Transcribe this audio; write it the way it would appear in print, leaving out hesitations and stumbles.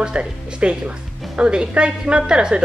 したりしていきます。なので一回決まったらそれで。